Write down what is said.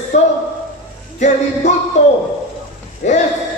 Que el indulto es